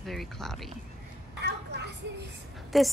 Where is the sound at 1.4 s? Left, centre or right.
Right.